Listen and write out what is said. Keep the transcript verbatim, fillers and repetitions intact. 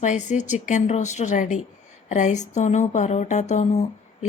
Spicy chicken roast ready. రైస్తోనూ పరోటాతోనూ.